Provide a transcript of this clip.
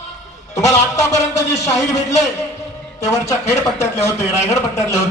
तुम्हाला आतापर्यंत जे शाहीर भेटले ते वरच्या खेड पट्ट्यातले होते, रायगड पट्ट्यातले होते.